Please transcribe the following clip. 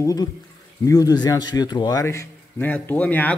Tudo, 1.200 litros horas, não é à toa, minha água.